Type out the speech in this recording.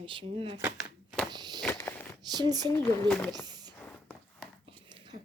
Şimdi mi? Şimdi seni yollayabiliriz.